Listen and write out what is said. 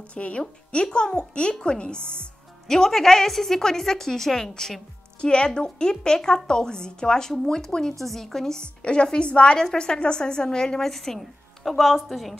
Bloqueio. E como ícones, eu vou pegar esses ícones aqui, gente, que é do IP14, que eu acho muito bonitos os ícones. Eu já fiz várias personalizações usando ele, mas assim, eu gosto, gente.